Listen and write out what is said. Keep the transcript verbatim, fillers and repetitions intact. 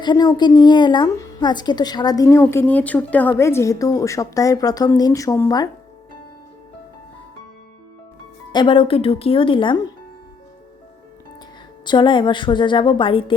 এখানে ওকে নিয়ে এলাম। আজকে তো সারাদিনই ওকে নিয়ে ছুটতে হবে, যেহেতু সপ্তাহের প্রথম দিন সোমবার। এবার ওকে ঢুকিয়েও দিলাম। চলো এবার সোজা যাব বাড়িতে।